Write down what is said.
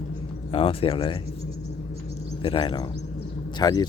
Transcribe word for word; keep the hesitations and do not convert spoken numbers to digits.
เอาเสียบเลย เป็นไรหรอกชาร์จ